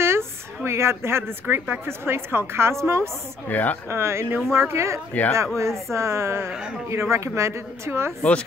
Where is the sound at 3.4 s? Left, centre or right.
Left.